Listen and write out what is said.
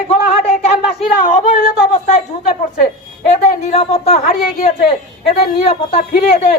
গোলাহাটের ক্যাম্পবাসীরা অবহেলিত অবস্থায় ঝুঁকে পড়ছে, এদের নিরাপত্তা হারিয়ে গিয়েছে, এদের নিরাপত্তা ফিরিয়ে দেন।